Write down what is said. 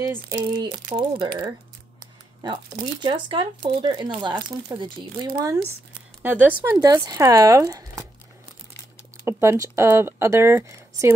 Is a folder. Now, we just got a folder in the last one for the Ghibli ones. Now, this one does have a bunch of other Sailor